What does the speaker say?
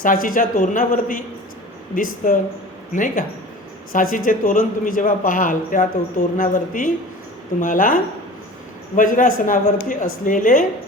साचीच्या तोरणावरती दिसतं, नाही का? साचीचे तोरण तुम्ही जेव्हा पाहाल, त्या तोरणावरती तुम्हाला वज्रासनावरती असलेले.